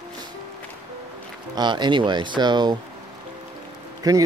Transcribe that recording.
Anyway, so couldn't get